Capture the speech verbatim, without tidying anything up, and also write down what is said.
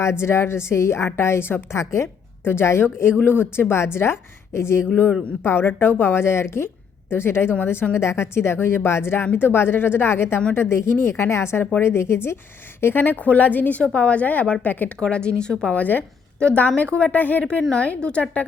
বাজরার সেই আটা এসব থাকে। তো যাই হোক, এগুলো হচ্ছে বাজরা, এই যে এগুলোর পাউডারটাও পাওয়া যায় আর কি। তো সেটাই তোমাদের সঙ্গে দেখাচ্ছি। দেখো এই যে বাজরা, আমি তো বাজরা টাজরা আগে তেমন একটা দেখিনি, এখানে আসার পরে দেখেছি। এখানে খোলা জিনিসও পাওয়া যায়, আবার প্যাকেট করা জিনিসও পাওয়া যায়। তো দামে খুব একটা হেরফের নয়, দু চার টাকা।